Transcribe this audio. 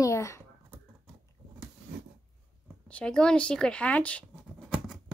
Yeah. Should I go in a secret hatch?